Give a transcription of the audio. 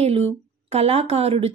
కళాకారుడు.